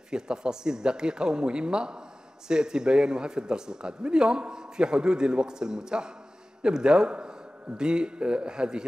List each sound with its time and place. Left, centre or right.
0.1 s speech: centre